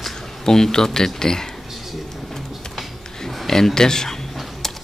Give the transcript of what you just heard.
Enter.